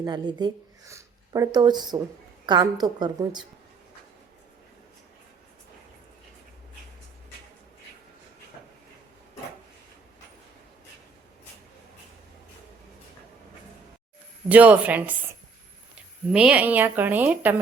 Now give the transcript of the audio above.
લીધે, પણ તો જ શું, કામ તો કરવું જ. જો ફ્રેન્ડ્સ, મેં અહીંયા કણે.